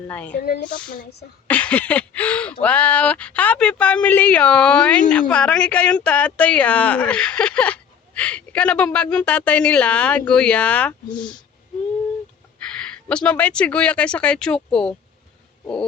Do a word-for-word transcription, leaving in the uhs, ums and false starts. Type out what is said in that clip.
Sa lollipop man na isa. Wow! Happy family yon. Parang ikaw yung tatay ah. Ikaw na bang bagong tatay nila, Guya? Hmm. Mas mabait si Guya kaysa kay Choco. Oo.